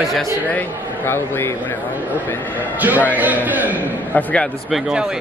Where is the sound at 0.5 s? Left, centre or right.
Left.